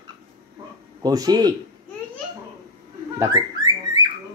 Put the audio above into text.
কৌশিক, ডাকো।